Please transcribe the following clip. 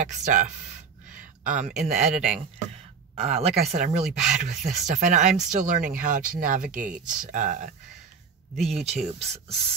Stuff in the editing. Like I said, I'm really bad with this stuff, and I'm still learning how to navigate the YouTubes.